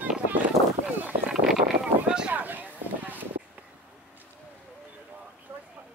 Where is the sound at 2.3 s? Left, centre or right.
Right.